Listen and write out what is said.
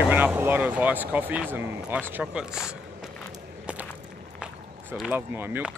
Given up a lot of iced coffees and iced chocolates. So I love my milk.